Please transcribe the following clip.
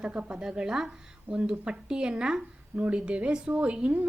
ಪದಗಳ ಒಂದು ಪಟ್ಟಿಯನ್ನು ನೋಡಿದ್ದೇವೆ. ಸೊ ಇನ್ನು.